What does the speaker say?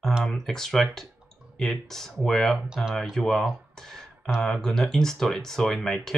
extract it where you are gonna install it. So in my